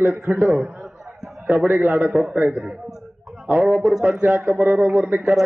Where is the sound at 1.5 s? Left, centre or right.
Centre.